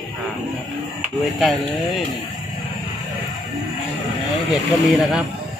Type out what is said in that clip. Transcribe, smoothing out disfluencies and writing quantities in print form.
ดูใกล้ๆเลยนี่ เห็ดก็มีนะครับ